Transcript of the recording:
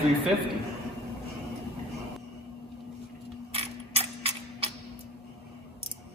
350.